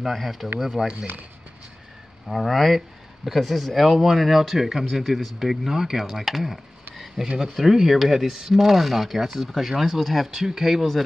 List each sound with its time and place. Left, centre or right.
0.3 s speech: centre
2.2 s speech: centre
4.6 s speech: centre
5.4 s speech: centre